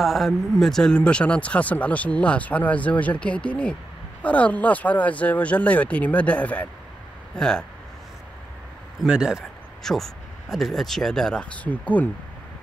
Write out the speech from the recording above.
مثلا باش أنا نتخاصم علاش الله سبحانه عز وجل كيعطيني، راه الله سبحانه عز وجل لا يعطيني، ماذا افعل؟ ماذا افعل؟ شوف هذا الشيء هذا راه خصو يكون.